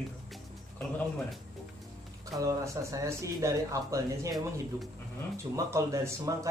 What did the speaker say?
Kalau menurut kamu gimana? Kalau rasa saya sih dari apelnya sih memang hidup. Cuma kalau dari semangka.